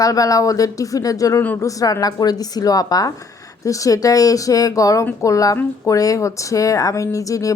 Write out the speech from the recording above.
সকালবেলা ওদের টিফিনের জন্য নুডলস রান্না করে দিছিল আপা, তো সেটাই এসে গরম করলাম, করে হচ্ছে আমি নিজে নিয়ে।